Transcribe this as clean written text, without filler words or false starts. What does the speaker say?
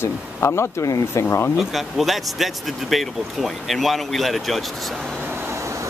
I'm not doing anything wrong. Okay. Well, that's the debatable point, and why don't we let a judge decide?